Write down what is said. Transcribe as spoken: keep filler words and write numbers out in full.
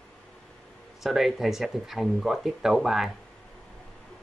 Sau đây thầy sẽ thực hành gõ tiết tấu bài.